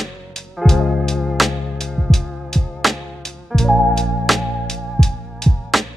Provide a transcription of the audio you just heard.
(no speech)